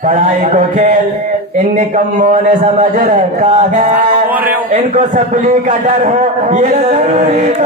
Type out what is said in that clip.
पढ़ाई को खेल इन निकम्मों ने समझ रखा है, इनको सप्ली का डर हो ये जरूरी।